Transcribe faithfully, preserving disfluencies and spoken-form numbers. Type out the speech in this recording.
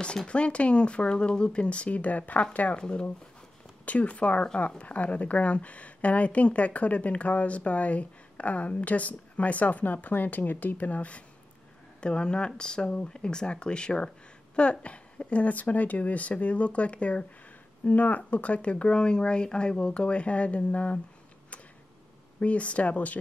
See planting for a little lupin seed that popped out a little too far up out of the ground, and I think that could have been caused by um, just myself not planting it deep enough, though I'm not so exactly sure. But that's what I do, is if they look like they're not look like they're growing right, I will go ahead and uh, reestablish it.